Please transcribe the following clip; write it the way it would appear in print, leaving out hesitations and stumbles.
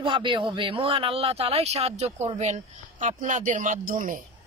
ভাবে হবে, মহান আল্লাহ তাআলাই সাহায্য করবেন আপনাদের মাধ্যমে।